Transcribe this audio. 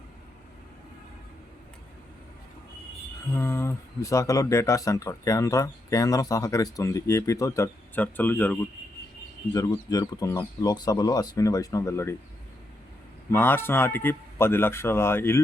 విశాఖలో data centre కేంద్రం సహకరిస్తుంది. ఏపీతో చర్చలు జరుపుతున్నాం. లోక్సభలో అశ్విని వైష్ణవ్ వెల్లడి. మార్చి నాటికి 10 లక్షల ఇళ్లు.